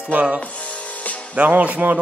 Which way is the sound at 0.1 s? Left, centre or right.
Right.